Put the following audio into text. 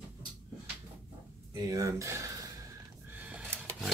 And I